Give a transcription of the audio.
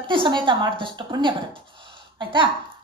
ಪತ್ನಿ ಸಮೇತ ಮಾಡಿದಷ್ಟು ಪುಣ್ಯ ಬರುತ್ತೆ, ಆಯಿತಾ?